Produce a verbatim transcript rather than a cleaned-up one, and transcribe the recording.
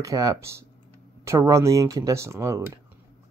Caps to run the incandescent load.